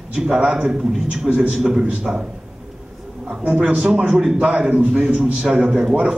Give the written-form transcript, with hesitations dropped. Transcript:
de caráter político exercida pelo Estado. A compreensão majoritária nos meios judiciais até agora